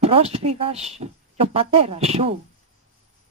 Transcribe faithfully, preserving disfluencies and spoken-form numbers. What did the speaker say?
Πρόσφυγας κι ο πατέρας σου.